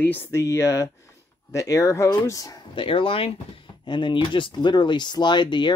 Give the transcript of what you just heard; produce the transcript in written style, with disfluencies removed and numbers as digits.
Release the air hose, the air line, and then you just literally slide the air